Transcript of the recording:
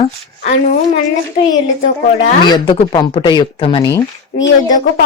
అను మన ప్రియులతో కూడా మీ యొద్దకు పంపుట యుక్తమని. మీ యొద్దకు.